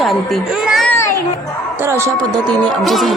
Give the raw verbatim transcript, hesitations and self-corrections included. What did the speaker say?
शांती. तर अशा पद्धतीने आमची झाली.